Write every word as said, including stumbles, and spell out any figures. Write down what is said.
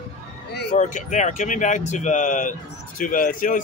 For they are coming back to the to the ceiling.